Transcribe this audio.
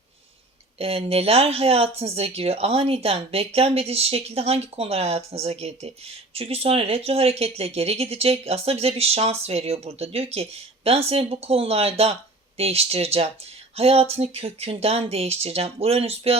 Neler hayatınıza giriyor? Aniden, beklenmediği şekilde hangi konular hayatınıza girdi? Çünkü sonra retro hareketle geri gidecek. Aslında bize bir şans veriyor burada. Diyor ki ben seni bu konularda değiştireceğim. Hayatını kökünden değiştireceğim. Uranüs bir